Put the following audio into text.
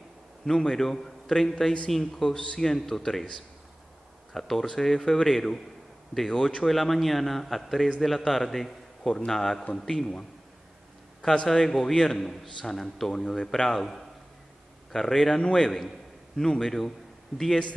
número 35103. 14 de febrero, de 8 de la mañana a 3 de la tarde, jornada continua. Casa de Gobierno, San Antonio de Prado. Carrera 9, número 10.